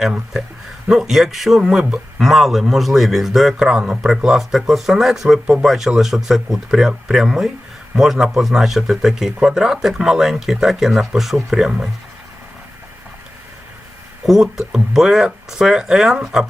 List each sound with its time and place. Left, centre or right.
0.0 s a man's voice: centre
14.3 s speech: centre